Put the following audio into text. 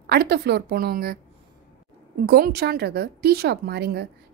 அடுத்த ஃப்ளோர் போனோங்க. கோங்சான்றது tea shop மாதிரிங்க.